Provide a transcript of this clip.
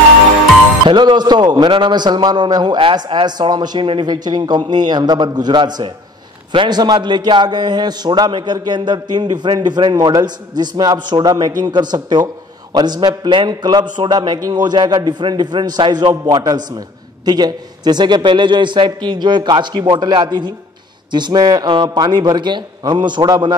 Hello दोस्तों, मेरा नाम है सलमान और मैं हूं SS soda machine manufacturing company Ahmedabad Gujarat से। फ्रेंड्स, हम आज लेके आ गए हैं सोडा मेकर के अंदर तीन different different models जिसमें आप सोडा मेकिंग कर सकते हो और इसमें plane club soda making हो जाएगा different different size of bottles में। ठीक है, जैसे कि पहले जो इस टाइप की जो कांच की बॉटलें आती थी जिसमें पानी भर के हम सोडा बना